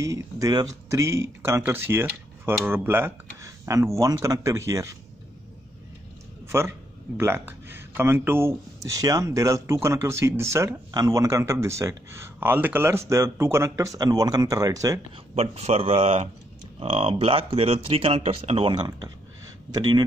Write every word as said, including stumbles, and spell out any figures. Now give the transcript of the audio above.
There are three connectors here for black and one connector here for black. Coming to cyan, there are two connectors this side and one connector this side. All the colors, there are two connectors and one connector right side, but for uh, uh, black there are three connectors and one connector. That you need.